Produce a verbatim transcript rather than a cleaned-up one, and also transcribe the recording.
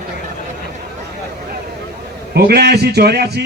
ઓગણએંસી ચોર્યાસી.